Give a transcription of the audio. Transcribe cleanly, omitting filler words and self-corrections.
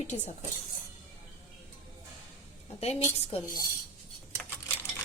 पिठी साखर. आता हे मिक्स करूया.